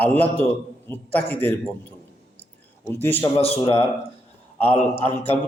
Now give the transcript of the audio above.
আল্লাহ তো মুত্তাকিদের বন্ধু। 29 নম্বর সূরা আল আনকাবুত।